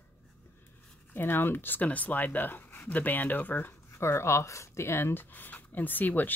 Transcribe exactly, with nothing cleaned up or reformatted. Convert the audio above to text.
And I'm just gonna slide the, the band over or off the end and see what